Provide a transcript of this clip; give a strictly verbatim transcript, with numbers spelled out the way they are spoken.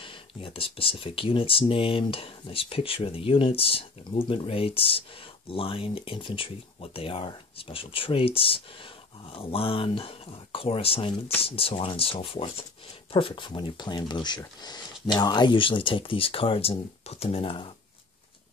You got the specific units named, nice picture of the units, their movement rates, line, infantry, what they are, special traits, uh, Elan, uh, core assignments, and so on and so forth. Perfect for when you're playing Blucher. Now, I usually take these cards and put them in a